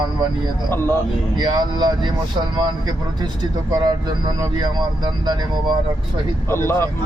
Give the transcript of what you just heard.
বানিয়ে দাও। ইয়া আল্লাহ, যে মুসলমানকে প্রতিষ্ঠিত করার জন্য নবী আমার দান্দানে মোবারক শহীদ করেছেন।